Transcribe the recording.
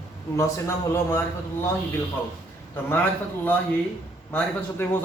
নসের নাম হলো মারিফাতুল্লাহি বিল কলব। তো মারিফাতুল্লাহি, মারিফাত শব্দের।